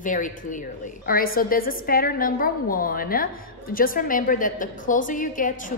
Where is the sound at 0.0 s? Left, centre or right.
Left.